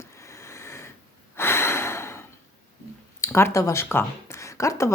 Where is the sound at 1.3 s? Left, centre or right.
Left.